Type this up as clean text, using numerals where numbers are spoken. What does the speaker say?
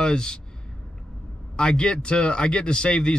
I get to save these.